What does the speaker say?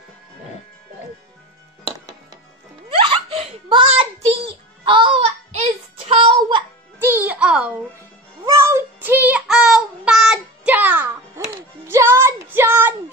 Ma D O is to D O. Ro T O Ma Da. John John.